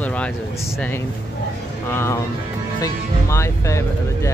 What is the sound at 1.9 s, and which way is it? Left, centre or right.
Speech, centre.